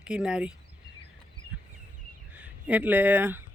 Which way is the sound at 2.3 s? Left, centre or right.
Centre.